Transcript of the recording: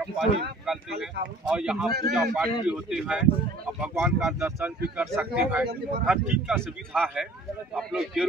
पानी निकालते हैं और यहाँ पूजा पाठ भी होते हैं और भगवान का दर्शन भी कर सकते हैं। हर चीज का सुविधा है, आप लोग जरूर।